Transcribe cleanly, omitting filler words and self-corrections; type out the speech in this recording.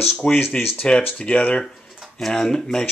Squeeze these tabs together and make